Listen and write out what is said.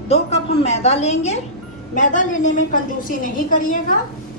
2 cup हम मैदा लेंगे। मैदा लेने में कंजूसी नहीं करिएगा।